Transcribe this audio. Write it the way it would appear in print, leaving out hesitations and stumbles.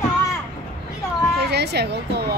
呢度啊！佢想成嗰個喎。